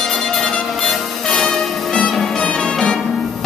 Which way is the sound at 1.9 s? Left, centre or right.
Left.